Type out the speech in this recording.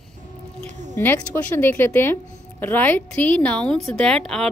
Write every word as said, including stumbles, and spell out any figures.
Next question देख लेते हैं। Write three nouns that are।